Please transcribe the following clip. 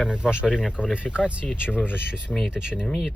Від вашого рівня кваліфікації, чи ви вже щось вмієте, чи не вмієте.